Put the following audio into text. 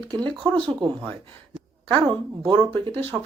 কিনলে খরচও কম হয়, কারণ বড় প্যাকেটে সব।